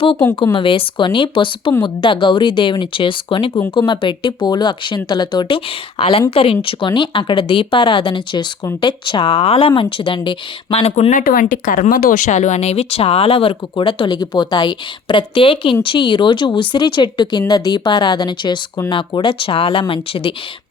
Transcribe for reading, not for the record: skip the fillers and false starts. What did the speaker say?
కుంకుమ వేసుకొని పసుపు ముద్ద గౌరీదేవిని చేసుకొని కుంకుమ పెట్టి పూలు అక్షింతలతోటి అలంకరించుకొని అక్కడ దీపారాధన చేసుకుంటే చాలా మంచిదండి. మనకున్నటువంటి కర్మదోషాలు అనేవి చాలా వరకు కూడా తొలగిపోతాయి. ప్రత్యేకించి ఈరోజు ఉసిరి చెట్టు కింద దీపారాధన చేసుకున్నా కూడా చాలా మంచిది.